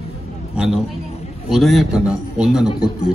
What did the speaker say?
穏やかな女の子っていう。